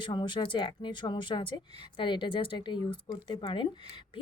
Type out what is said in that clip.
সমস্যা আছে, অ্যাকনের সমস্যা আছে, তারা এটা জাস্ট একটা ইউজ করতে পারেন।